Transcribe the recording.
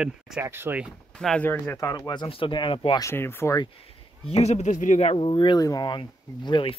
It's actually not as dirty as I thought it was. I'm still gonna end up washing it before I use it, but this video got really long, really